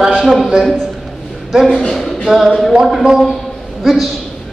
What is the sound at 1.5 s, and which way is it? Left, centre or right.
Speech, centre.